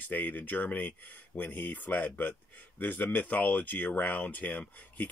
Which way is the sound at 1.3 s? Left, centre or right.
Left.